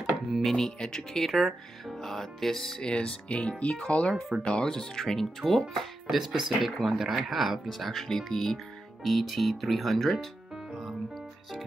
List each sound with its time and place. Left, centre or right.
0.3 s speech: centre
0.6 s speech: centre
2.8 s speech: left
4.1 s speech: centre
4.5 s speech: centre
5.2 s speech: centre
10.7 s music: centre